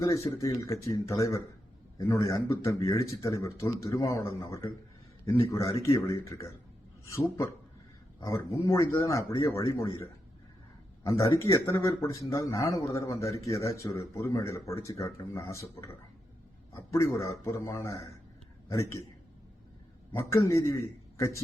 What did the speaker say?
விடுதலை சிறுத்தைகள் கட்சியின் தலைவர், என்னுடைய அன்பு தம்பி எழுச்சி தலைவர் தொல் திருமாவளவன் அவர்கள் இன்னைக்கு ஒரு அறிக்கையை வெளியிட்டிருக்கார். சூப்பர். அவர் முன்மொழிந்ததை நான் அப்படியே வழிமொழிகிறேன். அந்த அறிக்கையை எத்தனை பேர் படிச்சிருந்தாலும் நானும் ஒரு தடவை அந்த அறிக்கையை ஏதாச்சும் ஒரு பொது மேடையில் படிச்சு காட்டணும்னு ஆசைப்படுறேன். அப்படி ஒரு அற்புதமான அறிக்கை. மக்கள் நீதி கட்சி.